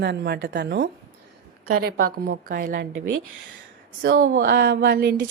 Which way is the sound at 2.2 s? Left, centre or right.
Right.